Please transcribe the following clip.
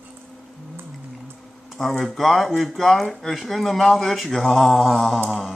All right, we've got it, we've got it. It's in the mouth, it's gone.